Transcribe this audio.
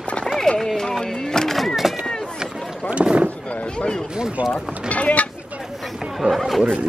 Hey! How are you? Fine today. I saw you with one box. Yeah. Alright, what are